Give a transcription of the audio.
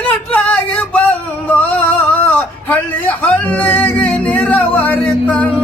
ಮಿನಿಸ್ಟ್ರಾಗಿ ಬಂದು ಹಳ್ಳಿ ಹಳ್ಳಿಗೆ ನೀರಾವರಿ ತಂದ.